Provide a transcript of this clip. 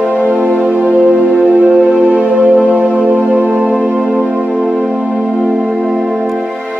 (no speech)